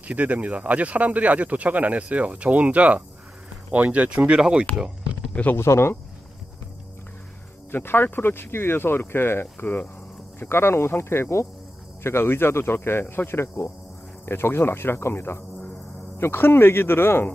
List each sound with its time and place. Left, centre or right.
0.1 s speech: right
4.7 s a sound: centre
5.3 s speech: left
5.6 s speech: left
7.7 s speech: left